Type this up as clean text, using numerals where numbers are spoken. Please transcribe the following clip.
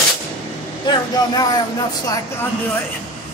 There we go. Now I have enough slack to undo it.